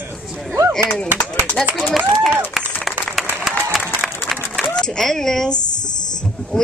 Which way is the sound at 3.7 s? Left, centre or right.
Centre.